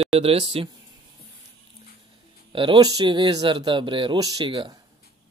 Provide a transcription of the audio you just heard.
Adresi. Ruši Wizarda, bre, ruši ga.